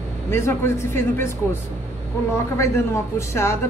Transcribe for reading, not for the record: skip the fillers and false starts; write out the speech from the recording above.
Mesma coisa que você fez no pescoço. Coloca, vai dando uma puxada.